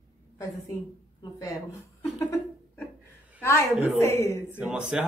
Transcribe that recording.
Faz assim, no ferro. Ah, eu não sei esse. É uma serra.